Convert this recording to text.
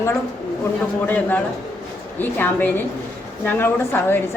ഞങ്ങളും ഉണ്ട് കൂടെ എന്നാണ് ഈ ക്യാമ്പയിനിൽ ഞങ്ങളോട് സഹകരിച്ച.